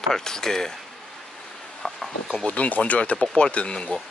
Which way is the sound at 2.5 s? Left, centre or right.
Left.